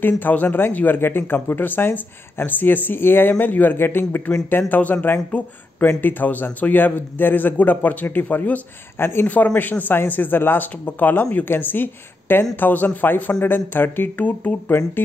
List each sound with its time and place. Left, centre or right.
0.0 s a man's voice: left
8.9 s speech: left
9.6 s a man's voice: left
14.1 s speech: left
15.0 s speech: left